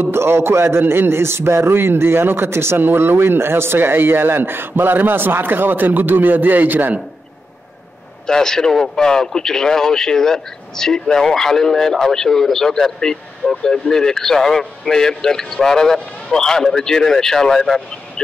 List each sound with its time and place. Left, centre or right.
0.0 s a man's voice: right
8.3 s speech: centre